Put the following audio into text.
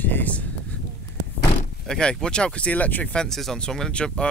Jeez. Okay, watch out because the electric fence is on, so I'm going to jump.